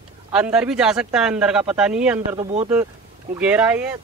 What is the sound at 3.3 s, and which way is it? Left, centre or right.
Speech, centre.